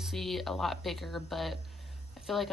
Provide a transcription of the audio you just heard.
A lot bigger, but I feel like